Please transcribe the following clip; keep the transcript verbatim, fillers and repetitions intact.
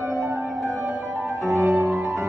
(no speech)